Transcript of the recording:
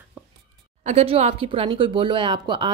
अगर जो आपकी पुरानी कोई बोलो है आपको।